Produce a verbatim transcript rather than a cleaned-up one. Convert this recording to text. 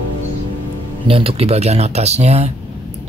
Ini untuk di bagian atasnya.